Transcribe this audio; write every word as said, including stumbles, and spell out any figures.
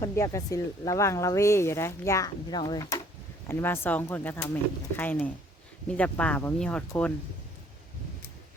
คนเดียวก็สิระวังระเวอยู่นะย่านพี่น้องเอ้ย อันนี้มาสองคนก็ทำเองใครแน่ มีแต่ป่าบ่มีหอดคน